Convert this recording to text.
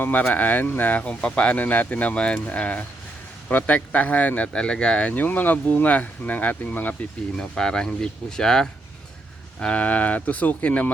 Pamamaraan na kung papaano natin naman protektahan at alagaan yung mga bunga ng ating mga pipino para hindi po siya tusukin ng